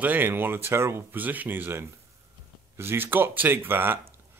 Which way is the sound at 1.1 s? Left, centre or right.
Right.